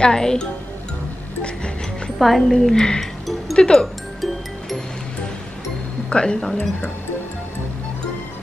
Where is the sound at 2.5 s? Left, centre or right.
Centre.